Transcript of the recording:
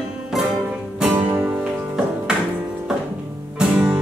(no speech)